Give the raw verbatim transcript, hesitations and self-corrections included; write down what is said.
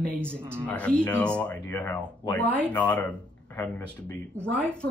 Amazing to me. I have He is no idea how. Like, right, not a, hadn't missed a beat. right from.